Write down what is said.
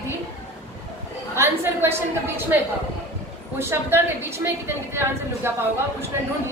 थी। Answer question के बीच में पाओगा, वो शब्दां के बीच में किते न किते आंसर लुक्या पाओगा, उसने ढूंढ।